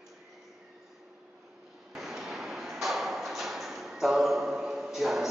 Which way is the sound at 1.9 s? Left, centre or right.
Centre.